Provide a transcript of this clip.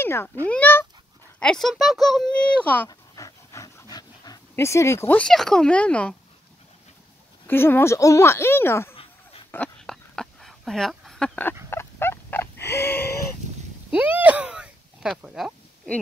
Non, elles sont pas encore mûres. Laissez-les grossir quand même. Que je mange au moins une. Voilà. Non. Enfin voilà. Une.